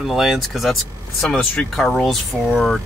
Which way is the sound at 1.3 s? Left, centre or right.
Centre.